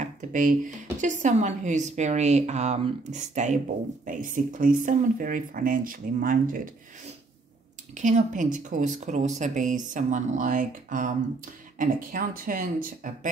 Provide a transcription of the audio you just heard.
Have to be just someone who's very stable, basically, someone very financially minded. King of Pentacles could also be someone like an accountant, a